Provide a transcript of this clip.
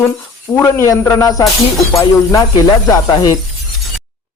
पूर नियंत्रणासाठी उपाययोजना केल्या जात आहेत.